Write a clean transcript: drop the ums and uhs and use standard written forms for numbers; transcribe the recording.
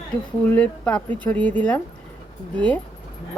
একটু ফুলের পাপড়ি ছড়িয়ে দিলাম, দিয়ে।